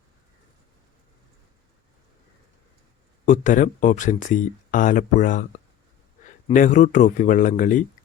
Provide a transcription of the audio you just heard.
ഉത്തരം option C Alappuzha. Nehru trophy വള്ളംകളി.